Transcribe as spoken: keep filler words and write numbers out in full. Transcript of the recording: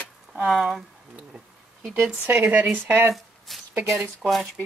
Um, he did say that he's had spaghetti squash before.